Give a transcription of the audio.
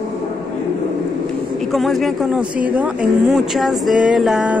Y como es bien conocido, en muchas de las